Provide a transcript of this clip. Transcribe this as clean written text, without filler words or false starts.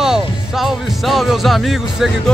Salve, salve aos amigos, seguidores.